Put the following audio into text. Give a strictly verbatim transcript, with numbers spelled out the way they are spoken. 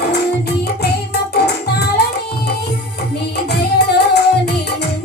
నీ ప్రేమ పొందాలని, నీ దయలో నేను.